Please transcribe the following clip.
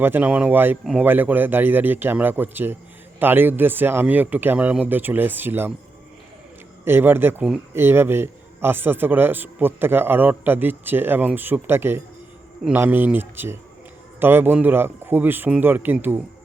পাচ্ছেন আমার ওয়াইফ মোবাইলে করে দাঁড়িয়ে দাঁড়িয়ে ক্যামেরা করছে, তারই উদ্দেশ্যে আমিও একটু ক্যামেরার মধ্যে চলে এসেছিলাম। এইবার দেখুন এইভাবে আস্তে আস্তে করে প্রত্যেকে আড়োয়ারটা দিচ্ছে এবং স্যুপটাকে নামিয়ে নিচ্ছে। তবে বন্ধুরা খুবই সুন্দর কিন্তু।